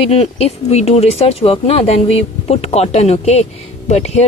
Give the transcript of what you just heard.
If we do research work na, then we put cotton, okay, but here.